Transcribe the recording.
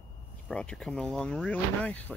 Sprouts are coming along really nicely.